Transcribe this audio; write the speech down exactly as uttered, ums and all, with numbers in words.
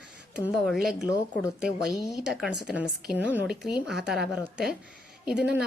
ತುಂಬ ಒಳ್ಳೆ ಗ್ಲೋ ಕೊಡುತ್ತೆ, ವೈಟಾಗಿ ಕಾಣಿಸುತ್ತೆ ನಮ್ಮ ಸ್ಕಿನ್ನು. ನೋಡಿ, ಕ್ರೀಮ್ ಆ ಥರ ಬರುತ್ತೆ. ಇದನ್ನು.